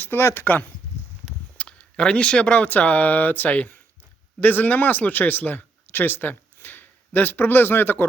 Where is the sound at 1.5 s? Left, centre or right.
Centre.